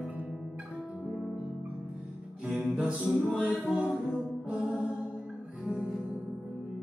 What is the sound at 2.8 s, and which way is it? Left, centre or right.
Music, centre.